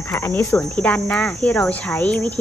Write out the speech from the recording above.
ค่ะอันนี้ส่วนที่ด้านหน้าที่เราใช้วิธี